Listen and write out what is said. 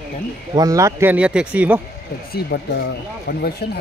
1 lakh 10 ia taxi mo? Taxi, but conversion.